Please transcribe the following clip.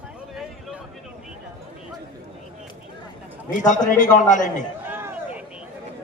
మీ జత రెడీగా ఉండాలండి.